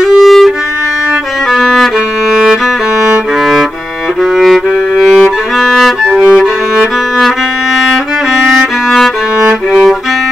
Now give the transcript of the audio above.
(no speech)